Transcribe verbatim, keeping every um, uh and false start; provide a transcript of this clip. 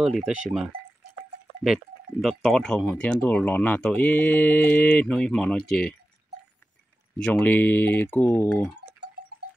Li tới mà để đó to thầu hổ thiên tôi lò nào tôi ít nuôi mà nó chỉ dùng li cu.